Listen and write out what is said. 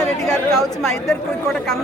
రెడ్డి గారు కావచ్చు, మా ఇద్దరికి కూడా.